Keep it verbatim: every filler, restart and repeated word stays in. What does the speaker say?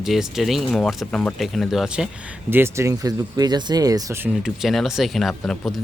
J S trading এবং WhatsApp নাম্বারটা এখানে দেওয়া আছে। J S trading Facebook page আছে, S fashion YouTube channel আছে, এখানে আপনারা প্রতিদিন।